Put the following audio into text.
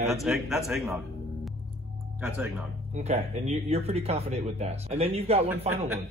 That's eggnog. That's eggnog. Okay, and you're pretty confident with that. And then you've got one final one.